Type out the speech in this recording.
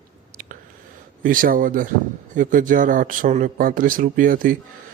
વિસાવદર 1835 રૂપિયાથી.